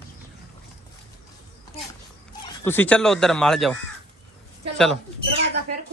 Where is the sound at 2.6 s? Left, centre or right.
Centre.